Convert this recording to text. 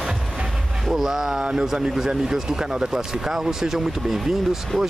Olá, meus amigos e amigas do canal da Classificarro, sejam muito bem-vindos. Hoje